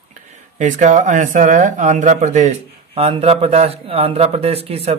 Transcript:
इसका आंसर है आंध्र प्रदेश। आंध्र प्रदेश की।